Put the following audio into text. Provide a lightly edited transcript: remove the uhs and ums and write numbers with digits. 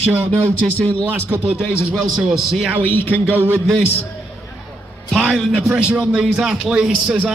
Short notice in the last couple of days as well, so we'll see how he can go with this. Piling the pressure on these athletes as